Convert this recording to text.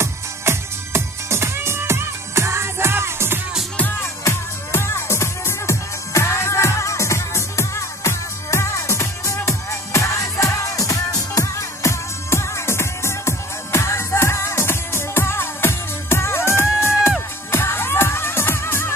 (no speech)